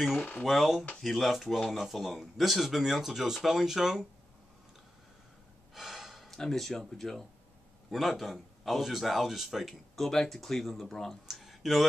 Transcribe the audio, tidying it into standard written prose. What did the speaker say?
Well, he left well enough alone. This has been the Uncle Joe Spelling Show. I miss you, Uncle Joe. We're not done. I was just faking. Go back to Cleveland, LeBron. You know,